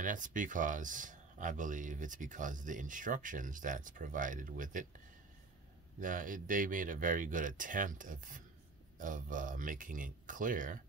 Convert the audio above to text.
And that's because, I believe it's because the instructions that's provided with it, they made a very good attempt of making it clear.